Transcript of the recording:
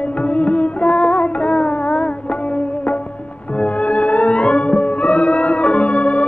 का साथ है।